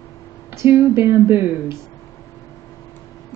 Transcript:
Two bamboos.